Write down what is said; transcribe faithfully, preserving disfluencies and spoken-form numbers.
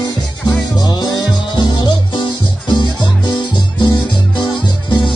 Vámonos.